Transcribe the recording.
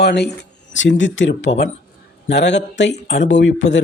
பகவானை சிந்தித்திருப்பவன் நரகத்தை அனுபவிப்பதற்கு.